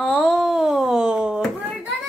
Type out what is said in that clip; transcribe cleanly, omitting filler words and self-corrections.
Oo. Burada.